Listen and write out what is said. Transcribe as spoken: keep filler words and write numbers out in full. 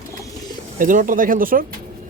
এই যে নটটা দেখেন দর্শক।